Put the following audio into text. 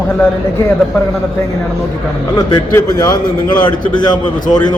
മോഹൻലാലിന്റെ ഖേദപ്രകടനത്തെ എങ്ങനെയാണ് നോക്കിക്കാണുന്നത്? അല്ല, തെറ്റ്. ഇപ്പൊ ഞാൻ നിങ്ങളെ അടിച്ചിട്ട് ഞാൻ സോറി എന്ന്.